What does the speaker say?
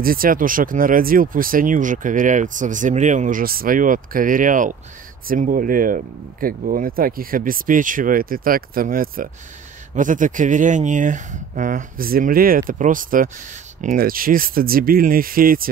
Дитятушек народил, пусть они уже ковыряются в земле, он уже свое отковырял. Тем более, как бы он и так их обеспечивает, и так там это. Вот это ковыряние в земле, это просто чисто дебильный фетиш.